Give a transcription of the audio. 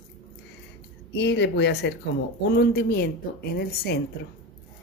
Y le voy a hacer como un hundimiento en el centro.